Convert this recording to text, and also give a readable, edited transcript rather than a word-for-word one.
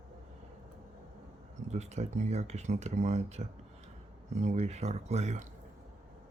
Достатньо якісно тримається новий шар клею.